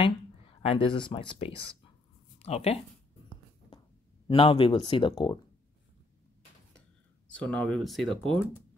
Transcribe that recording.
And this is my space. Okay, now we will see the code. So now we will see the code.